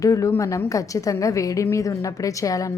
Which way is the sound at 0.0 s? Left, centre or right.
Left.